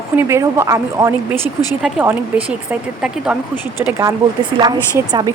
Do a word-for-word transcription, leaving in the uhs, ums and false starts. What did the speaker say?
যখনই বের হবো আমি অনেক বেশি খুশি থাকি, অনেক বেশি এক্সাইটেড থাকি। তো আমি খুশির চোটে গান বলতেছিলাম। সে চাবি।